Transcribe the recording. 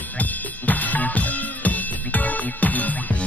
(no speech)